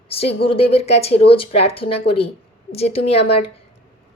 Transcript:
শ্রী গুরুদেবের কাছে রোজ প্রার্থনা করি যে তুমি আমার।